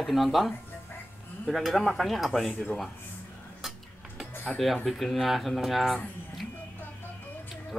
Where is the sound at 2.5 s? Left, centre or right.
Left.